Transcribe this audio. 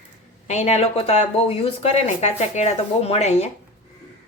અહીંના લોકો તો આ બહુ યુઝ કરે ને, કાચા કેળા તો બહુ મળે અહીંયા.